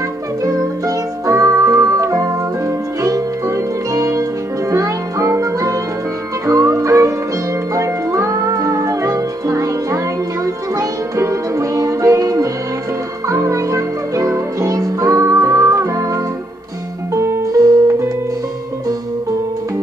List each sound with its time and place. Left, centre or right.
0.4 s music: right